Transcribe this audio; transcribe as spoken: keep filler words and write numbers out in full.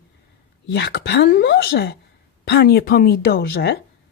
Jak pan może, panie pomidorze?